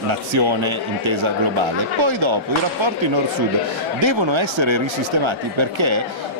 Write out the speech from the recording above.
Nazione intesa globale. Poi dopo i rapporti nord-sud devono essere risistemati perché